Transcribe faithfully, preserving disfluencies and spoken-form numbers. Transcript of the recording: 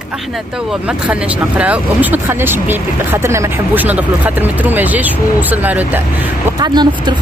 إحنا توا ما دخلناش نقراو، ومش ما دخلناش خاطرنا ما نحبوش ندخلوا، خاطر مترو ما جاش ووصلنا retard وقعدنا نفطروا.